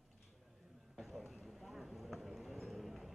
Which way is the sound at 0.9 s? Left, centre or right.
Centre.